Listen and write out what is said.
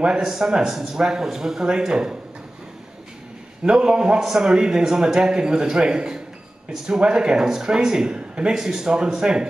Wettest summer since records were collated. No long hot summer evenings on the decking with a drink. It's too wet again, it's crazy. It makes you stop and think.